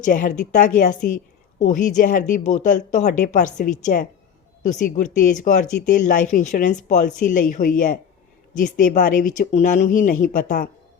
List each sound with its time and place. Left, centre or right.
0.0 s a woman's voice: left
8.5 s speech: left